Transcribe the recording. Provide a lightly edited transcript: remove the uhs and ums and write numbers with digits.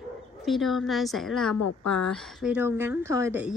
Video hôm nay sẽ là một video ngắn thôi để.